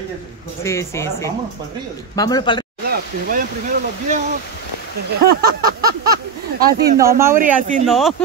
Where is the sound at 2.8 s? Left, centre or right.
Right.